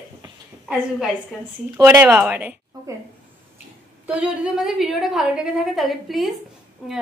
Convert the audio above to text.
As you guys can see. ওরে বাবারে। ওকে, তো যদি তোমাদের ভিডিওটা ভালো লেগে থাকে তাহলে প্লিজ।